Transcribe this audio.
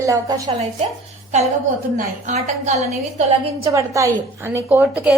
అవకాశాలు అయితే కలగబోతున్నాయి. ఆటంకాలు అనేవి తొలగించబడతాయి. అని కోర్టు.